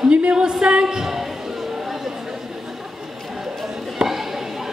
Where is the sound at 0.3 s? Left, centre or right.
Right.